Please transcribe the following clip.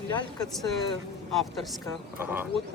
Лялька — це авторська робота.